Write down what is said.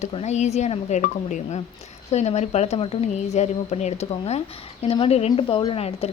எடுத்துக்கணும்னா ஈஸியாக நமக்கு எடுக்க முடியுங்க. ஸோ இந்த மாதிரி பழத்தை மட்டும் நீங்கள் ஈஸியாக ரிமூவ் பண்ணி எடுத்துக்கோங்க. இந்த மாதிரி 2 பவுலில் நான் எடுத்துருக்கேன்.